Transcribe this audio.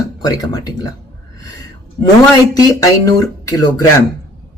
குறைக்க மாட்டீங்களா? 3500 கிலோகிராம்.